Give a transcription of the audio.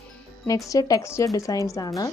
Next texture designs ആണ്.